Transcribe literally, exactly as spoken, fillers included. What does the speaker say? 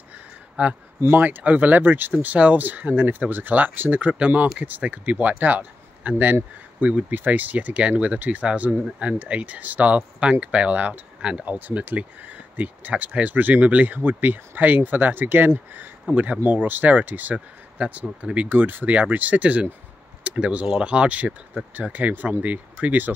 uh, might over-leverage themselves, and then if there was a collapse in the crypto markets, they could be wiped out. And then we would be faced yet again with a two thousand eight style bank bailout, and ultimately the taxpayers presumably would be paying for that again and would have more austerity. So that's not gonna be good for the average citizen. There was a lot of hardship that, uh, came from the previous